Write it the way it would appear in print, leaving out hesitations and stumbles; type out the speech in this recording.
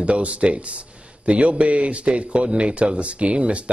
Those states. The Yobe State Coordinator of the scheme, Mr.